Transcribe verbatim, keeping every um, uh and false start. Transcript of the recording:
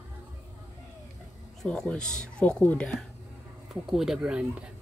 Focus, Fukuda. Fukuda brand.